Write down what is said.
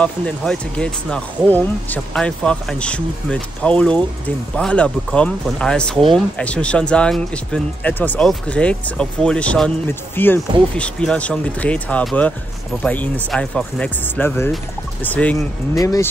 Denn heute geht's nach Rom. Ich habe einfach einen Shoot mit Paulo Dybala bekommen von AS Rom. Ich muss schon sagen, ich bin etwas aufgeregt, obwohl ich schon mit vielen Profispielern schon gedreht habe. Aber bei ihnen ist einfach next Level. Deswegen nehme ich